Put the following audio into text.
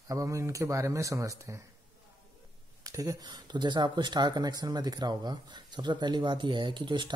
अब हम इनके बारे में समझते हैं, ठीक है। तो जैसा आपको स्टार कनेक्शन में दिख रहा होगा, सबसे पहली बात यह है कि जो स्टार